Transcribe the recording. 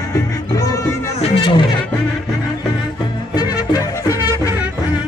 Coordinando.